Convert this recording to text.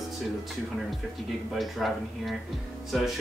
To the 250 gigabyte drive in here. So it should